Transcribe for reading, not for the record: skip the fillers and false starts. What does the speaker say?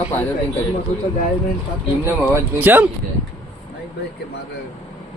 Piloting કરેલું પડ્યું. એમને અવાજ ચમ? નહીં ભાઈ કે મારે.